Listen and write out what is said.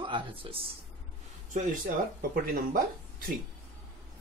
RHS. So it's our property number 3.